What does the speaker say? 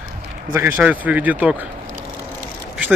Захищають своїх діток. Пішли.